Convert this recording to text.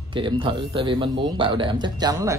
Kiểm thử, tại vì mình muốn bảo đảm chắc chắn là.